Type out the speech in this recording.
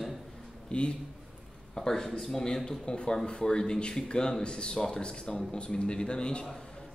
Né? E a partir desse momento, conforme for identificando esses softwares que estão consumindo indevidamente,